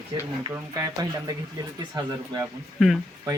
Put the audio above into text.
चेअरमनकडून काय पहिल्यांदा घेतलेलं 30,000 रुपये आपण.